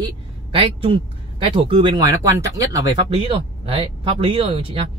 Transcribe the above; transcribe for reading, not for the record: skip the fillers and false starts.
Cái thổ cư bên ngoài nó quan trọng nhất là về pháp lý thôi. Đấy, pháp lý thôi anh chị nhá.